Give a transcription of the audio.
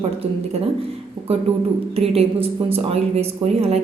పడుతుంది కదా, ఒక 2 to 3 tablespoons oil వేసుకొని అలాగే.